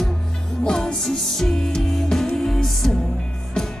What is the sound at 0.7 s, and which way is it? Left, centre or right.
Music, centre.